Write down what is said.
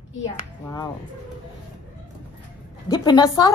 Iya. Wow. Dia penasaran.